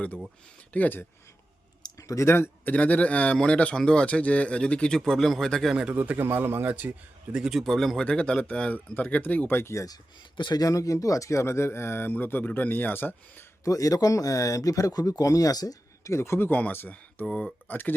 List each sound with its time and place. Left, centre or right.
0.7 s speech: left
2.0 s speech: left
2.3 s speech: left; by 5.7 s centre
5.9 s a man's voice: right
7.3 s a man's voice: centre
8.0 s speech: centre; by 9.8 s left
10.3 s speech: left
10.6 s speech: left
13.7 s speech: left
16.5 s speech: left
17.2 s a man's voice: centre
17.7 s speech: left